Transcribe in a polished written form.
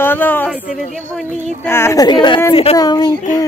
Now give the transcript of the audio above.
Todos. Ay, te ves bien bonita. Me encanta, me encanta.